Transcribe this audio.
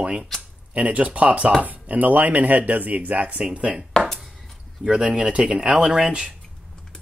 Point, and it just pops off. And the Lyman head does the exact same thing. You're then going to take an Allen wrench.